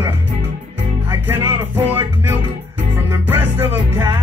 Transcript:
I cannot afford milk from the breast of a cow.